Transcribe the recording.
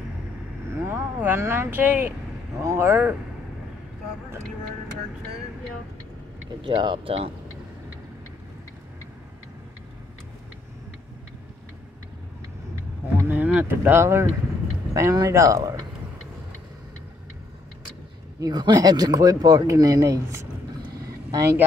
No, run there and check. Won't hurt. Stopper, can you run in her too? Yeah. Good job, Tom. Going in at the dollar, Family Dollar. You're gonna have to quit parking in these. I ain't got.